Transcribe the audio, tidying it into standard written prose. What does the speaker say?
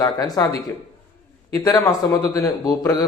ആക്കാൻ സാധിക്കും. ഇത്തരം അസമത്വത്തിന് ഭൂപ്രകൃതി.